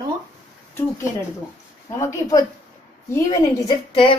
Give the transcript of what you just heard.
2kன்னு எழுதுவோம். நமக்கு இப்போ ஈவன் இன்டிஜர் தேவை.